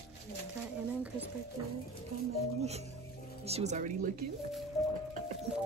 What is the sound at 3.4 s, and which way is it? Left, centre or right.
Speech, centre.